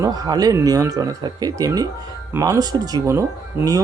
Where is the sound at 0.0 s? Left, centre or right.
Centre.